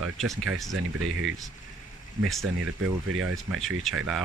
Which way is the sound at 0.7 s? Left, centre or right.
Right.